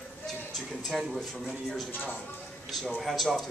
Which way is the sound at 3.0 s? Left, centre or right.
Centre.